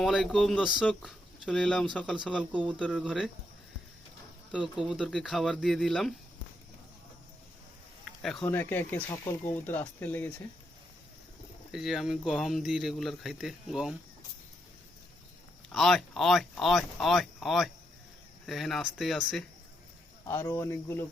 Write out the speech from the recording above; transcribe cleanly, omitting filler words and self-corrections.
আলাইকুম দর্শক, চলে এলাম সকাল সকাল কবুতরের ঘরে। তো কবুতরকে খাবার দিয়ে দিলাম। এখন একে একে সকল কবুতর আসতে লেগেছে। এই যে আমি গম দিই রেগুলার খাইতে, গম। আয় আয় আয় আয় আয়, এখানে আসতেই আসে। আরও অনেকগুলো।